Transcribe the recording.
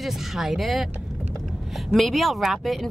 Just hide it. Maybe I'll wrap it in